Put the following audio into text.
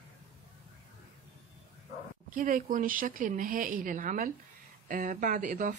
كده يكون الشكل النهائي للعمل بعد إضافة.